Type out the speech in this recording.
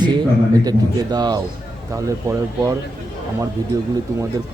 এটা টিপে দাও, তাহলে পরের পর আমার ভিডিওগুলি তোমাদের।